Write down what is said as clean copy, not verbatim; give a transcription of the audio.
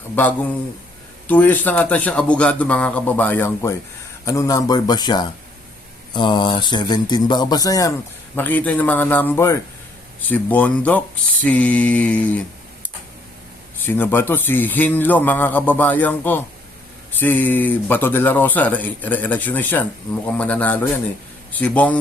Bagong 2 years lang ata siyang abogado, mga kababayan ko eh. Anong number ba siya? 17 ba? Basta yan, makita yung mga number. Si Bondoc, sino ba to? Si Hinlo, mga kababayan ko. Si Bato de la Rosa, re-election na siya. Mukhang mananalo yan eh. Si Bong.